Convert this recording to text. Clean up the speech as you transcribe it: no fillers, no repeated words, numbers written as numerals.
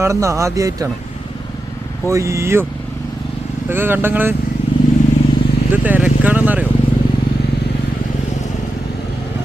കാണുന്ന ആദ്യമായിട്ടാണ്. അയ്യോ, ഇതൊക്കെ കണ്ടങ്ങള്, ഇത് തിരക്കാണെന്നറിയോ?